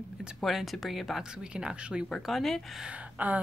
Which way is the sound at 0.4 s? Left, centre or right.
Centre.